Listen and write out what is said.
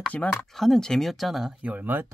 지만 사는 재미였잖아. 이게 얼마였더라?